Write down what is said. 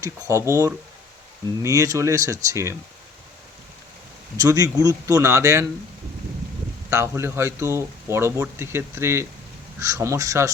খবর নিয়ে চলে এসেছে। যদি গুরুত্ব না দেন তাহলে হয়তো পরবর্তী ক্ষেত্রে সমস্যার।